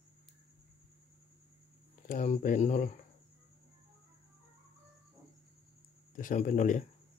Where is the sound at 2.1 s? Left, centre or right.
Left.